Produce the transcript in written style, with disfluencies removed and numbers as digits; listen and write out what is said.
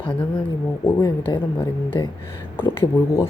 반응하니 뭐 오염이다 이런 말이 있는데 그렇게 몰고 가서.